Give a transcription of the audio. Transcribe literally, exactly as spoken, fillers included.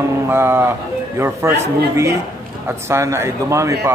Uh, your first movie at sana ay dumami pa.